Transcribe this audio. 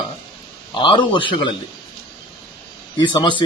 6 ವರ್ಷಗಳಲ್ಲಿ ಈ ಸಮಸ್ಯೆ.